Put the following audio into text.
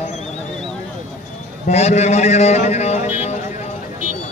बहुत मेहरबानी जनाब।